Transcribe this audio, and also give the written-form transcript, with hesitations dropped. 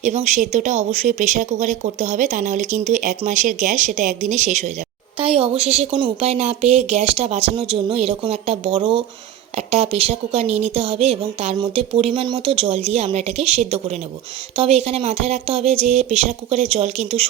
এবং সেদ্ধটা অবশ্যই প্রেশার কুকারে করতে হবে, তা নাহলে কিন্তু এক মাসের গ্যাস সেটা একদিনে শেষ হয়ে যাবে। তাই অবশেষে কোনো উপায় না পেয়ে গ্যাসটা বাঁচানোর জন্য এরকম একটা বড় একটা প্রেশার কুকার নিয়ে নিতে হবে এবং তার মধ্যে পরিমাণ মতো জল দিয়ে আমরা এটাকে সেদ্ধ করে নেব। তবে এখানে মাথায় রাখতে হবে যে প্রেশার কুকারের জল কিন্তু